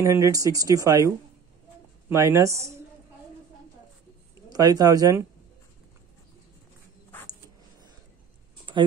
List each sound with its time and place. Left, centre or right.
0.0 s speech: centre
4.5 s speech: centre
8.7 s a sound: centre